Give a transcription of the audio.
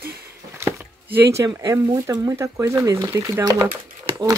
Gente, é muita, muita coisa mesmo. Tem que dar uma